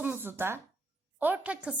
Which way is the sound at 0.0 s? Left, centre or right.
Right.